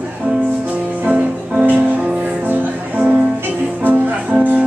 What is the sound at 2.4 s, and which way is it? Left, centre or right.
Music, right.